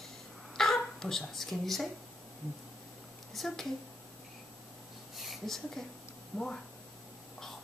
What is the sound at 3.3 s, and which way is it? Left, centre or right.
Speech, centre.